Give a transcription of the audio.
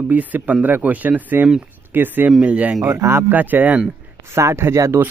20 से 15 question same के same मिल जाएंगे और आपका चयन 60,200।